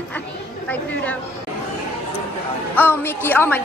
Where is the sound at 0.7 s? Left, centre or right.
Centre.